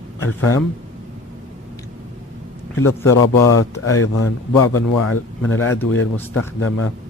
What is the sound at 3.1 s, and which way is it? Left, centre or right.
A man's voice, left.